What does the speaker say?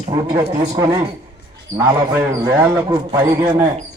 పూర్తిగా తీసుకొని 40,000కు పైగానే.